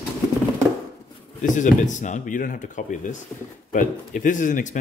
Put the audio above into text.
This is a bit snug, but you don't have to copy this. But if this is an expensive